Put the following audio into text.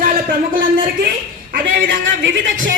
ప్రముఖులందరికీ, అదేవిధంగా వివిధ.